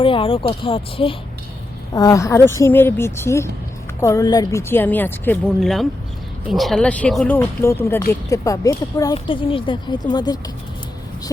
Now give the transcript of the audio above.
আরও কথা আছে, আরও শিমের বিচি, করলার বিচি আমি আজকে বুনলাম, ইনশাল্লাহ সেগুলো উঠলেও তোমরা দেখতে পাবে। তারপর আরেকটা জিনিস দেখাই তোমাদেরকে।